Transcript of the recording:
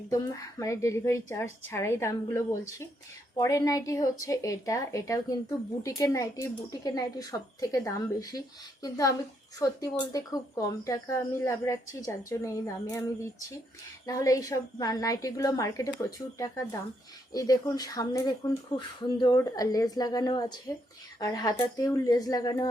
একদম মানে delivery charge ছাড়াই দামগুলো বলছি। পরের নাইটি হচ্ছে এটা, এটাও কিন্তু বুটিকের নাইটি। বুটিকের নাইটি সব থেকে দাম বেশি, কিন্তু আমি সত্যি বলতে খুব কম টাকা আমি লাভ রাখছি, যার জন্য এই দামে আমি দিচ্ছি। নাহলে এইসব নাইটিগুলো মার্কেটে প্রচুর টাকা দাম। এই দেখুন সামনে দেখুন খুব সুন্দর লেস লাগানো আছে, আর হাতাতেও লেস লাগানো।